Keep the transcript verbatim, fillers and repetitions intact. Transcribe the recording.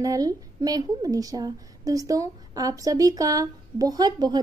मैं हूं मनीषा। दोस्तों, आप सभी का बहुत बहुत।